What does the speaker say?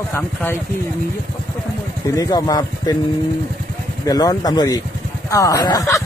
ถามใครที่มีเยอะก็ขโมย ทีนี้ก็มาเป็น เดือดร้อนตำรวจอีก อ่า